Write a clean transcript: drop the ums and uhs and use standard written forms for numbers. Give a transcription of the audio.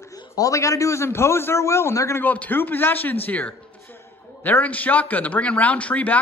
All they got to do is impose their will, and they're going to go up 2 possessions here. They're in shotgun. They're bringing Roundtree back.